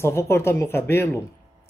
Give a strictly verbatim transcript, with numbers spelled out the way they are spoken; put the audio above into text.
Só vou cortar meu cabelo.